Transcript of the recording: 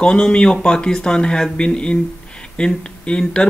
Economy of Pakistan has been in.